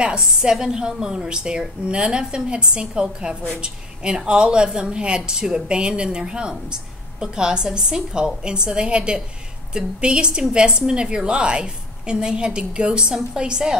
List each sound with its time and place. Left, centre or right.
0.0 s a woman's voice: centre